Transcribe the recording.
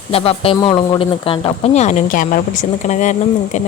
ഇതാ പപ്പയും മോളും കൂടി നിൽക്കാൻ കേട്ടോ. അപ്പം ഞാനും ക്യാമറ പിടിച്ച് നിൽക്കണ കാരണം നിങ്ങൾക്ക് എന്നെ